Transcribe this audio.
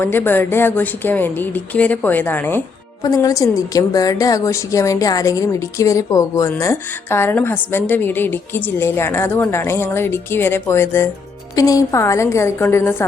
മോന്റെ ബർത്ത്ഡേ ആഘോഷിക്കാൻ വേണ്ടി ഇടുക്കി വരെ പോയതാണേ. അപ്പോൾ നിങ്ങൾ ചിന്തിക്കും, ബർത്ത്ഡേ ആഘോഷിക്കാൻ വേണ്ടി ആരെങ്കിലും ഇടുക്കി വരെ പോകുമെന്ന്. കാരണം ഹസ്ബൻഡിന്റെ വീട് ഇടുക്കി ജില്ലയിലാണ്. അതുകൊണ്ടാണ് ഞങ്ങൾ ഇടുക്കി വരെ പോയത്. പിന്നെ ഈ പാലം കയറിക്കൊണ്ടിരുന്ന